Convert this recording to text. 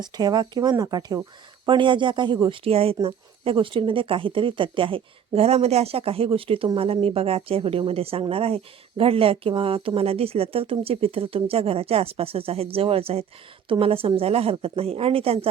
ठेवा किंवा नका ठेवू, पण या ज्या काही गोष्टी आहेत ना, या गोष्टींमध्ये काहीतरी तथ्य आहे. घरामध्ये अशा काही गोष्टी तुम्हाला मी बघा आजच्या व्हिडिओमध्ये सांगणार आहे. घडल्या किंवा तुम्हाला दिसल्या तर तुमचे पितर तुमच्या घराच्या आसपासच आहेत, जवळच आहेत, तुम्हाला समजायला हरकत नाही आणि त्यांचा.